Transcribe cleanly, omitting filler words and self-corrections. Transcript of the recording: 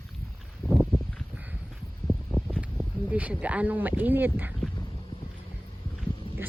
Hindi siya gaanong mainit.